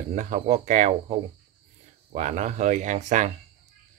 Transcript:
Nó không có cao hung và nó hơi ăn xăng.